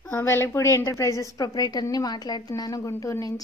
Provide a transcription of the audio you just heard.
Velagapudi enterprises ప్రొపరేటర్ని మాట్లాడుతున్నాను గుంటూరు నుంచి.